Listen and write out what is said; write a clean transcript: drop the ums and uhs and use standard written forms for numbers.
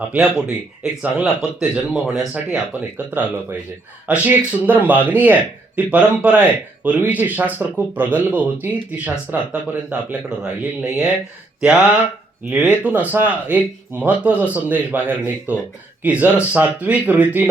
आपल्या पोटी एक चांगला अपत्य जन्म होण्यासाठी आपण एकत्र आलो पाहिजे, अशी एक सुंदर मागणी आहे. ती परंपरा आहे. पूर्वीची शास्त्र खूप प्रगल्भ होती, ती शास्त्र आतापर्यंत आपल्याकडे राहिलेली नाही आहे. त्या लीळेतून असा एक महत्त्वाचा संदेश बाहेर निघतो की जर सात्विक रीतीनं.